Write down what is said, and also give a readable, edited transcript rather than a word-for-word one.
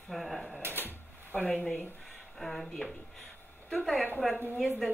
W olejnej bieli. Tutaj akurat nie